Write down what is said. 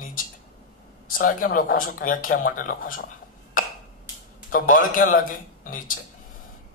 નીચે. સર, આ કેમ લખો છો? કે વ્યાખ્યા માટે લખો છો? તો બળ ક્યાં લાગે? નીચે.